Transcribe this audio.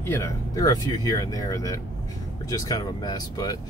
You know, there are a few here and there that are just kind of a mess, but